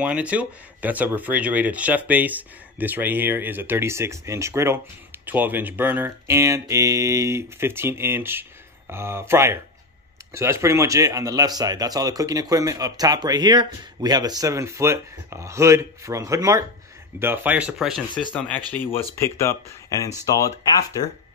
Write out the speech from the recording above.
Wanted to. That's a refrigerated chef base. This right here is a 36-inch griddle, 12-inch burner, and a 15-inch fryer. So that's pretty much it on the left side. That's all the cooking equipment. Up top right here, we have a 7-foot hood from Hoodmart. The fire suppression system actually was picked up and installed after.